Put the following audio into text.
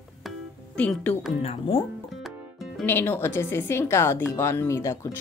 తింటూ ఉన్నాము. నేను వచ్చేసేసి ఇంకా దివాన్ మీద.